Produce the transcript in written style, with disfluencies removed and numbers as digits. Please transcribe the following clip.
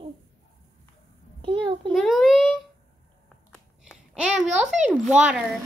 Can you open Literally? And we also need water.